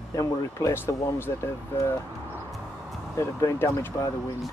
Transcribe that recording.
Then we'll replace the ones that have been damaged by the wind.